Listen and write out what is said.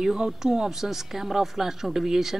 You have two options, camera flash notification.